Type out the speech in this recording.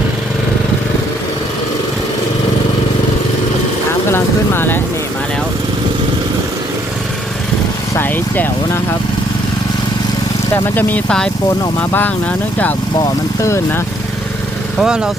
น้ำกำลังขึ้นมาแล้วนี่มาแล้ว ใสแจ๋วนะครับ แต่มันจะมีทรายปนออกมาบ้างนะ เนื่องจากบ่อมันตื้นนะ เพราะว่าเรา